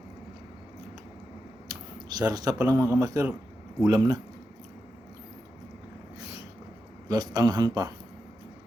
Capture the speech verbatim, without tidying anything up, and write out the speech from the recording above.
Sarsa pa lang mga kamaster, ulam na. Plus anghang pa.